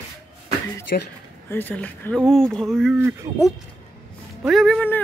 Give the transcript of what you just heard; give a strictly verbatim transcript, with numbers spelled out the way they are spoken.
चल। अरे चल। ओ भाई, ओ भाई अभी मैंने।